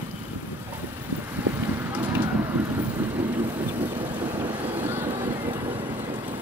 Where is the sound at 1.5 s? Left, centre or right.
Centre.